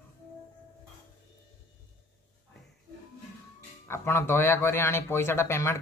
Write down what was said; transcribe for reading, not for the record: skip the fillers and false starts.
ଆପଣ ଦୟାକରି ଆଣି ପଇସାଟା ପେମେଣ୍ଟ।